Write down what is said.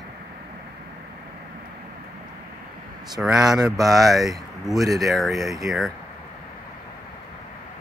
Surrounded by wooded area here.